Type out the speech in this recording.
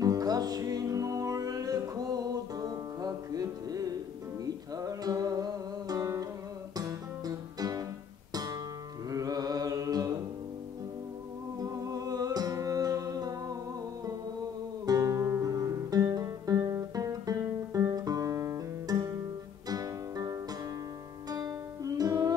昔のレコードかけてみたら。ララ。